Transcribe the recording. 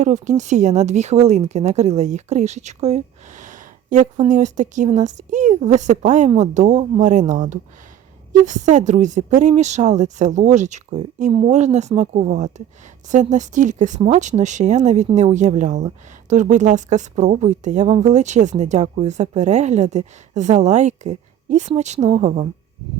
В кінці я на 2 хвилинки накрила їх кришечкою, як вони ось такі в нас, і висипаємо до маринаду. І все, друзі, перемішали це ложечкою і можна смакувати. Це настільки смачно, що я навіть не уявляла. Тож, будь ласка, спробуйте. Я вам величезне дякую за перегляди, за лайки і смачного вам!